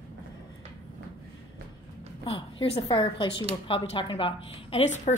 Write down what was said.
Oh, here's the fireplace you were probably talking about. And it's